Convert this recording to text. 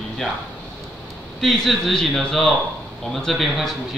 一下。第一次执行的时候，我们这边会出现。